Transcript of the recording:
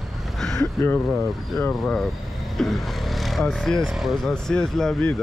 Qué horror, qué horror. Así es, pues, así es la vida.